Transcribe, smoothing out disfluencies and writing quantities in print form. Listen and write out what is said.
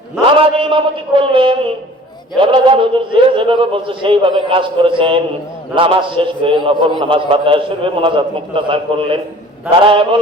নামাজে ইমামতি করলেন, কেবলাজান হুজুর যে যেভাবে বলছে সেইভাবে কাজ করেছেন। নামাজ শেষ করে নফল নামাজ ফাতিহা শরীফে মোনাজাত মুক্তাসার করলেন। তারা।